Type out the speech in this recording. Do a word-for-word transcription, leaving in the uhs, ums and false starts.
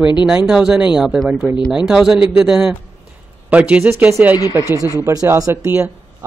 Twenty nine thousand है, यहाँ पे one twenty nine thousand लिख देते हैं। परचेजेस कैसे आएगी? परचेजेस ऊपर से आ सकती है।